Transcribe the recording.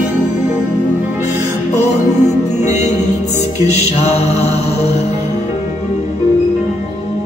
Und nichts geschah.